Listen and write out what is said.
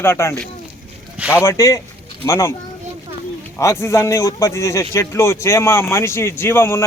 అండి. కాబట్టి మనం ఆక్సిజన్ని ఉత్పత్తి చేసే చెట్లు, చేమ, మనిషి, జీవం ఉన్న.